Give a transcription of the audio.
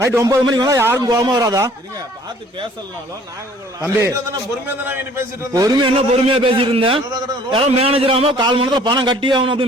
Night 9 மணிக்கு வந்தா யாருக்கும் கோபமா வராதா? இருங்க, பார்த்து பேசலனாலும் நாங்க உங்களை தம்பி. பொறுமையா தானே பேசிட்டு இருந்தோம். பொறுமையா என்ன பொறுமையா பேசிட்டு இருந்தேன்? யாரோ மேனேஜர் ஆமா கால் மணி நேரத்துல பணம் கட்டி ஆகணும் அப்படின்னு.